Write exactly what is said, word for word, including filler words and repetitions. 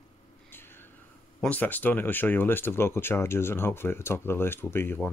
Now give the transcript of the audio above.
Once that's done, it'll show you a list of local chargers, and hopefully at the top of the list will be your one.